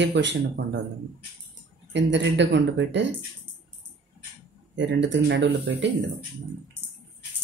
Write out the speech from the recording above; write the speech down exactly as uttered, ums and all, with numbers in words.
பொசிஷனுக்கு கொண்டு வந்துடணும். இந்த ரெட்டை கொண்டு போயிட்டு இது ரெண்டுத்துக்கும் நடுவில் போயிட்டு இந்த பக்கம்.